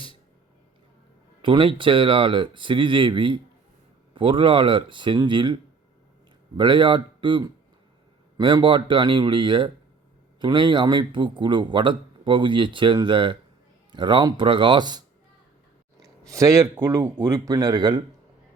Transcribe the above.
துணைச் செயலாளர் ஸ்ரீதேவி, பொருளாளர் செந்தில், விளையாட்டு மேம்பாட்டு அணியினுடைய துணை அமைப்பு குழு வடபகுதியைச் சேர்ந்த ராம் பிரகாஷ், செயற்குழு உறுப்பினர்கள்.